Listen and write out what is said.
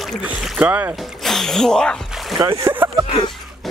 Kaj je? Kaj?